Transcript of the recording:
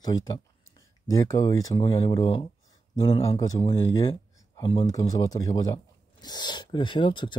있다. 내과의 전공이 아니므로 너는 안과 전문의에게 한번 검사받도록 해보자. 그래, 혈압 측정.